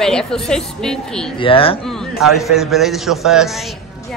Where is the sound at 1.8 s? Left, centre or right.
Centre.